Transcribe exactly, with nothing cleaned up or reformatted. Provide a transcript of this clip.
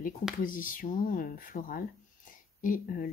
Les compositions euh, florales et euh,